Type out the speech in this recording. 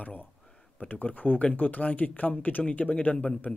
Baroh. Bad to kyrkhu kein ko Trai ki kam ki jong ngi kiba ngi don ban pyn.